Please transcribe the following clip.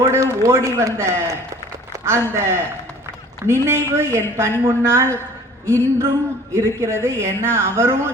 ஓடி வந்த அந்த நினைவு என் கண் முன்னால் இன்றும் இருக்கிறது. ஏன்னா அவரும்